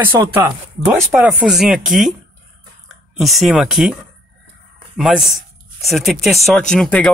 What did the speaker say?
Vai soltar dois parafusinhos aqui, em cima aqui, mas você tem que ter sorte de não pegar.